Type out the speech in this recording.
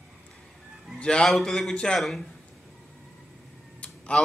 Ya ustedes escucharon.